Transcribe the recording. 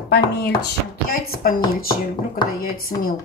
Помельче. Яйца помельче. Я люблю, когда яйца мелкие.